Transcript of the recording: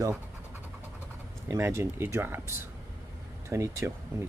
Go. Imagine it drops. 22. Let me